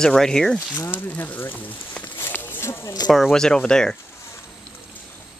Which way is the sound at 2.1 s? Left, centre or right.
Left.